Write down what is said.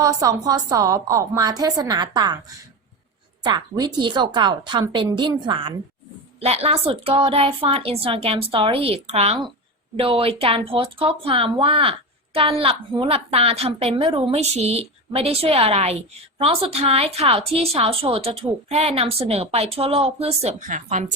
สองพศออกมาเทศนาต่าง จากวิถีเก่าๆทำเป็นดิ้นผลาญ และล่าสุดก็ได้ฟาด Instagram Story อีกครั้ง โดยการโพสต์ข้อความว่า การหลับหูหลับตาทำเป็นไม่รู้ไม่ชี้ ไม่ได้ช่วยอะไร เพราะสุดท้ายข่าวที่ฉาวโฉ่จะถูกแพร่นำเสนอไปทั่วโลกเพื่อสืบหาความจริง